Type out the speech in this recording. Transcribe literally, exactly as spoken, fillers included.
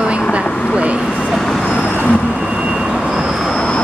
Going that way.